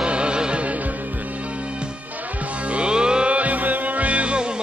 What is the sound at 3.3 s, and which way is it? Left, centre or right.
Music, right.